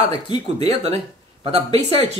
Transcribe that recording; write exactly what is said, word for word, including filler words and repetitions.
Aqui com o dedo, né? Pra dar bem certinho.